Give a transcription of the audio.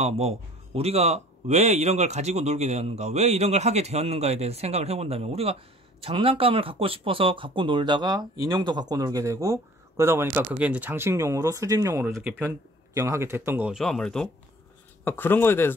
뭐 우리가 왜 이런 걸 가지고 놀게 되었는가, 왜 이런 걸 하게 되었는가에 대해서 생각을 해본다면, 우리가 장난감을 갖고 싶어서 갖고 놀다가 인형도 갖고 놀게 되고, 그러다 보니까 그게 이제 장식용으로 수집용으로 이렇게 변경하게 됐던 거죠, 아무래도. 그러니까 그런 거에 대해서.